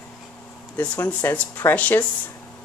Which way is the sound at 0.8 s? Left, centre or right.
Centre.